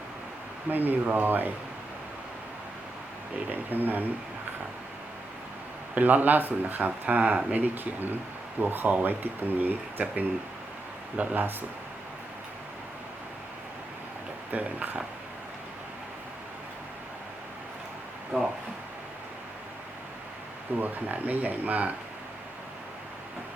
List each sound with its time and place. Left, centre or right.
0.7 s speech: right
3.5 s speech: right
5.9 s speech: right
14.5 s speech: right
18.3 s speech: right
20.7 s speech: right